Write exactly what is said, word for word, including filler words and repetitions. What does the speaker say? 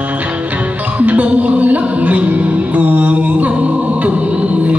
Bỗng lắc mình cùng không cùng.